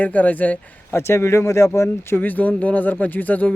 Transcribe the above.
करायचं आहे. आजच्या व्हिडिओमध्ये आपण 24/2/2025चा जो.